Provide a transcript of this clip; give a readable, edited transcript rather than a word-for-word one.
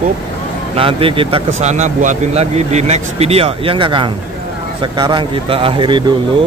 Nanti kita ke sana buatin lagi di next video, ya enggak Kang? Sekarang kita akhiri dulu.